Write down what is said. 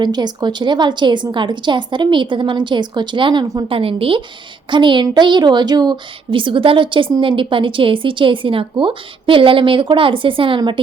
చేసుకోవచ్చులే, వాళ్ళు చేసిన కాడికి చేస్తారు, మిగతాది మనం చేసుకోవచ్చులే అని అనుకుంటానండి. కానీ ఏంటో ఈరోజు విసుగుదల వచ్చేసిందండి పని చేసి చేసి నాకు. పిల్లల మీద కూడా అరిసేసాను అనమాట.